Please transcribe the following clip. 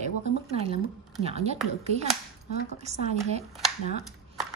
Để qua cái mức này là mức nhỏ nhất nửa ký ha. Đó, có cái size như thế. Đó.